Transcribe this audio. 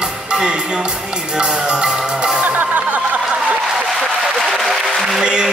പെയ്യുന്നിതാ.